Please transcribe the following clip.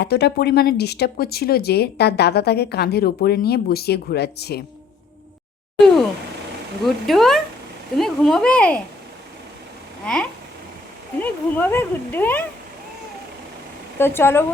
এতটা পরিমাণে ডিস্টার্ব করছিল যে তার দাদা তাকে কাঁধের ওপরে নিয়ে বসিয়ে ঘোরাচ্ছে। গুড্ডু, তুমি ঘুমোবে? হ্যাঁ, তুমি ঘুমোবে গুড্ডু? তো চলো।